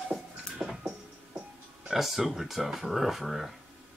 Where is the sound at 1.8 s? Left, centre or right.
Centre.